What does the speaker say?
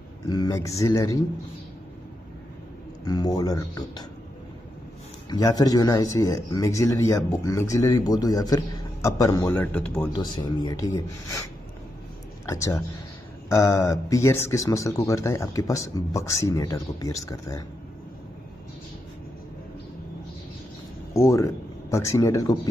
Maxillary molar tooth, या फिर जो है ना इसे मैक्सिलरी या मैक्सिलरी बोल दो या फिर अपर मोलर टूथ बोल दो, सेम ही है, ठीक है। अच्छा, पियर्स किस मसल को करता है? आपके पास बक्सीनेटर को पियर्स करता है, और बक्सीनेटर को।